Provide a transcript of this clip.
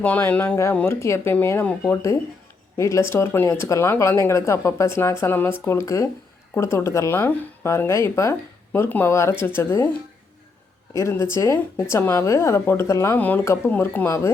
போனால் என்னங்க, முறுக்கு எப்பயுமே நம்ம போட்டு வீட்டில் ஸ்டோர் பண்ணி வச்சுக்கலாம். குழந்தைங்களுக்கு அப்பப்போ ஸ்நாக்ஸாக நம்ம ஸ்கூலுக்கு கொடுத்து விட்டுக்கரலாம். பாருங்கள், இப்போ முறுக்கு மாவு அரைச்சி வச்சது இருந்துச்சு, மிச்ச மாவு அதை போட்டுக்கலாம். 3 கப்பு முறுக்கு மாவு.